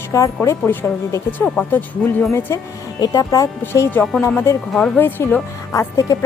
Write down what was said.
পরিষ্কার করে পরিষ্কার করে দেখেছো কত ঝুল জমেছে। এটা প্রায় সেই যখন আমাদের ঘর হয়েছিল আজ থেকে।